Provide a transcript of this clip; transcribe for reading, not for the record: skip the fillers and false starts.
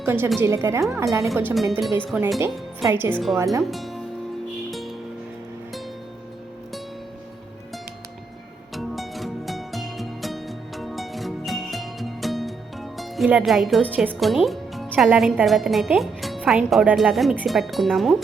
కొంచెం జీలకర్ర అలానే కొంచెం మెంతులు వేసుకొని అయితే ఫ్రై చేసుకోవాలి. ఇలా డ్రై రోస్ట్ చేసుకొని చల్లారిన తర్వాతనైతే ఫైన్ పౌడర్ లాగా మిక్సీ పట్టుకుందాము.